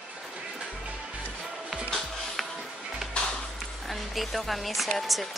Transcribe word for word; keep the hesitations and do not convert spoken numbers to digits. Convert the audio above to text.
Andito kami sa.